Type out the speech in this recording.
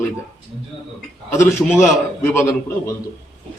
ಇದೆ. ಅದರಲ್ಲಿ ಶಿವಮೊಗ್ಗ ವಿಭಾಗನೂ ಕೂಡ ಒಂದು.